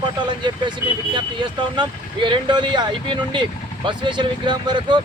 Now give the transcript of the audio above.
పట్టాలని చెప్పేసి మేము విజ్ఞప్తి చేస్తూ ఉన్నాం. ఇక రెండోది, ఐబీ నుండి బసవేశ్వర విగ్రహం వరకు.